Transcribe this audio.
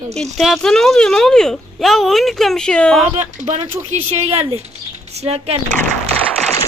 İnternette ne oluyor, ne oluyor? Ya oyun yüklemiş ya. Abi bana çok iyi şey geldi. Silah geldi.